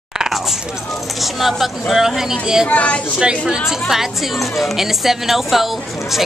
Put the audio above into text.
It's your motherfucking girl, Honey Dip, straight from the 252 and the 704. Check.